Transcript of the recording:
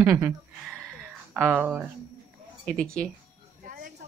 और ये देखिए।